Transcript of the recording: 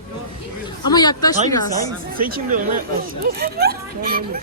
Ama yaklaş biraz. Hangisi hangisi? Seçin bir ona yaklaşın. Tamam hadi.